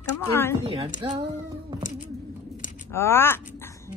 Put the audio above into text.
Come on. Oh.